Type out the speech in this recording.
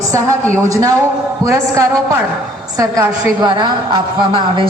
પ્રોત્સાહક યોજનાઓ, પુરસ્કારો પણ સરકારશ્રી દ્વારા આપવામાં આવે.